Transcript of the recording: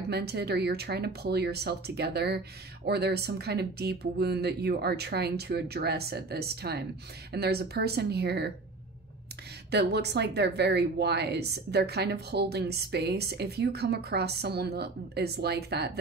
Fragmented, or you're trying to pull yourself together, or there's some kind of deep wound that you are trying to address at this time. And there's a person here that looks like they're very wise. They're kind of holding space. If you come across someone that is like that,